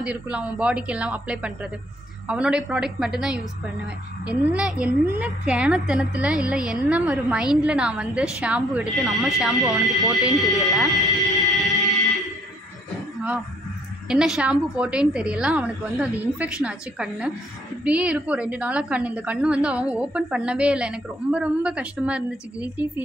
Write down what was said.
இருக்குல்ல, அவன் பாடிக்கு எல்லாம் அப்ளை பண்ணுறது, அவனுடைய ப்ராடக்ட் மட்டும்தான் யூஸ் பண்ணுவேன். என்ன என்ன கேனத்தனத்தில் இல்லை என்ன ஒரு மைண்டில் நான் வந்து ஷாம்பு எடுத்து நம்ம ஷாம்பு அவனுக்கு போட்டேன்னு தெரியலை. என்ன ஷாம்பு போட்டேன்னு தெரியல. அவனுக்கு வந்து அது இன்ஃபெக்ஷன் ஆச்சு. கண் இப்படியே இருக்கும் 2 நாளாக கண். இந்த கண்ணு வந்து அவன் ஓப்பன் பண்ணவே இல்லை. எனக்கு ரொம்ப ரொம்ப கஷ்டமாக இருந்துச்சு, கில்ட்டி ஃபீல்.